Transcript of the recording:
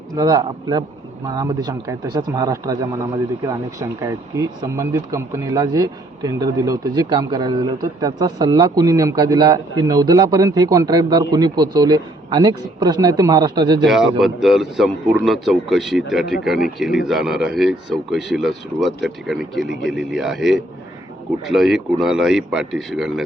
दादा, आपल्या मनामध्ये शंका आहेत, तशाच महाराष्ट्राच्या मनामध्ये देखील अनेक शंका आहेत की संबंधित कंपनीला जे टेंडर दिलं होतं, जे काम करायला दिलं होतं, त्याचा सल्ला कुणी नेमका दिला, हे नौदलापर्यंत हे कॉन्ट्रॅक्टदार कुणी पोहोचवले, अनेक प्रश्न आहेत ते महाराष्ट्राच्या जनतेजवळ. त्याबद्दल संपूर्ण चौकशी त्या ठिकाणी केली जाणार आहे. चौकशीला सुरुवात त्या ठिकाणी केली गेलेली आहे. कुठलंही कुणालाही पाठीशी घालण्याचं.